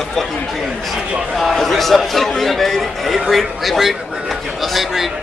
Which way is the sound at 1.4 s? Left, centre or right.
Centre.